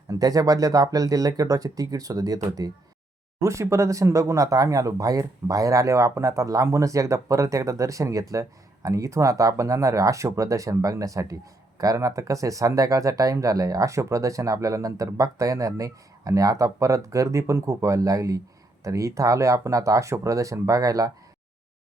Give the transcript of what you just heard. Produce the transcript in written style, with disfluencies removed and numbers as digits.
आणि त्याच्या बदल्यात आपल्याला ते लकी ड्रॉचे तिकीटसुद्धा देत होते. कृषी प्रदर्शन बघून आता आम्ही आलो बाहेर. बाहेर आल्यावर आपण आता लांबूनच एकदा परत एकदा दर्शन घेतलं आणि इथून आता आपण जाणार आहे अश्व प्रदर्शन बघण्यासाठी. कारण आता कसं आहे, संध्याकाळचा टाईम झाला आहे, अश्व प्रदर्शन आपल्याला नंतर बघता येणार नाही आणि आता परत गर्दी पण खूप व्हायला लागली. तर इथं आलो आहे आपण आता अश्व प्रदर्शन बघायला.